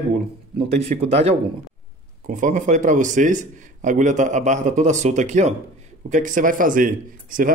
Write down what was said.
Regulo, não tem dificuldade alguma. Conforme eu falei para vocês, a barra tá toda solta aqui, ó. O que é que você vai fazer? Você vai